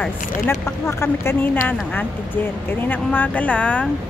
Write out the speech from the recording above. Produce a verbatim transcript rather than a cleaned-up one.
Eh, nagpakuha kami kanina ng antigen. Kanina umaga lang.